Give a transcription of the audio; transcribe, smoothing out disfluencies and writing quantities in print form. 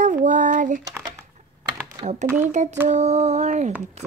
Wood. Opening the door.